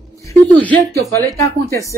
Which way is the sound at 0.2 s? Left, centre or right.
Centre.